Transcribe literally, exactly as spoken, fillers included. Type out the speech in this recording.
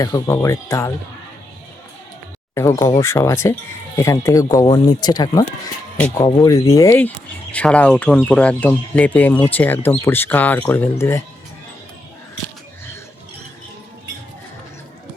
দেখো গোবরের তাল, দেখো গোবর সব আছে। এখান থেকে গোবর নিচ্ছে ঠাকুমা। এই গোবর দিয়েই সারা উঠোন পুরো একদম লেপে মুছে একদম পরিষ্কার করে ফেল দেবে।